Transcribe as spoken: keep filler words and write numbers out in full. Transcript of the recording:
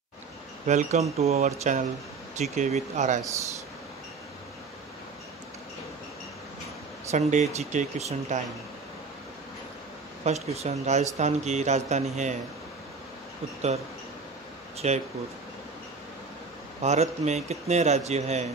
Welcome to our channel G K with R S. Sunday G K question time. First question, Rajasthan की राजधानी है? उत्तर जयपुर। भारत में कितने राज्य हैं?